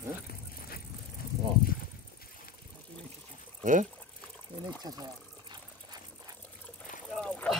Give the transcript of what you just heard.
He? He? Belə çəkər. Ya Allah.